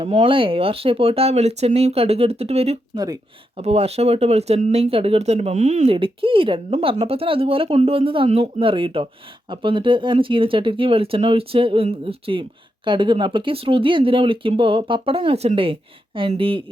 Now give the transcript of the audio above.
മോളെ വർഷയെ പോയിട്ട് ആ വെളിച്ചെണ്ണയും കടുക് എടുത്തിട്ട് വരും എന്നറിയും. അപ്പോൾ വർഷ പോയിട്ട് വെളിച്ചെണ്ണയും കടുക് എടുത്തിട്ട് വരുമ്പം ഇടുക്കി രണ്ടും പറഞ്ഞപ്പോൾ തന്നെ അതുപോലെ കൊണ്ടുവന്ന് തന്നു എന്നറിയും കേട്ടോ. അപ്പോൾ എന്നിട്ട് അങ്ങനെ ചീനച്ചട്ടിക്ക് വെളിച്ചെണ്ണ ഒഴിച്ച് ചെയ്യും, കടുക് ഇടണം. അപ്പോഴേക്ക് ശ്രുതി എന്തിനാ വിളിക്കുമ്പോൾ പപ്പടം കാച്ചണ്ടേ ആൻറ്റി.